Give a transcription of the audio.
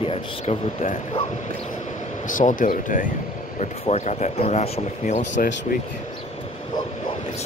I discovered that I saw it the other day, right before I got that International McNeilus last week. It's